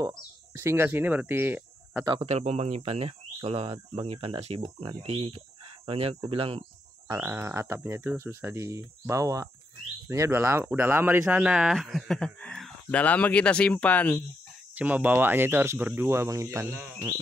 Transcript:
Singgah sini berarti, atau aku telepon Bang Ipan ya. Kalau Bang Ipan tidak sibuk nanti. Soalnya aku bilang atapnya itu susah dibawa. Sebenarnya udah lama di sana. Udah lama kita simpan. Cuma bawanya itu harus berdua Bang Ipan.